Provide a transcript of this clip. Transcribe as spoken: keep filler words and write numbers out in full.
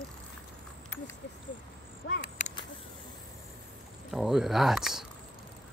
Mister Stick. Where? Oh, look at that.